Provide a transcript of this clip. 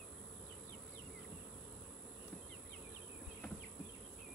(no speech)